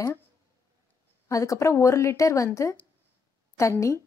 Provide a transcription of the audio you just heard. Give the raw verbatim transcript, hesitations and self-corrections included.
அதுக்கப்புறம் ஒரு லிட்டர் வந்து தண்ணி.